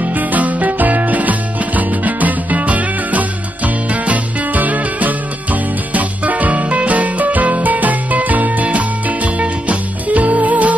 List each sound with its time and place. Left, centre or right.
0.0 s music: right